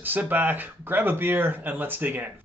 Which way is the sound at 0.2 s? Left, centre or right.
Right.